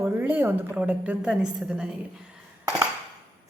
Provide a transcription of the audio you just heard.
ಒಳ್ಳೆಯ ಒಂದು ಪ್ರಾಡಕ್ಟ್ ಅಂತ ಅನಿಸ್ತದೆ ನನಗೆ.